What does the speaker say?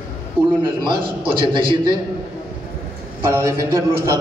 Un lunes más, 87, para defender nuestra